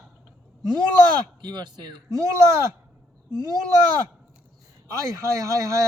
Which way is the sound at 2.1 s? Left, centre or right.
Right.